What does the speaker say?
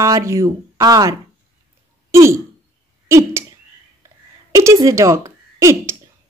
R U R E, it. It is a dog. It.